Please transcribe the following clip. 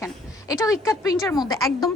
এটাও ইক্কাত প্রিন্টের মধ্যে একদম।